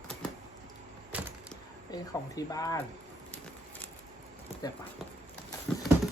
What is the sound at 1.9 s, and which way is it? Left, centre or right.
Speech, centre.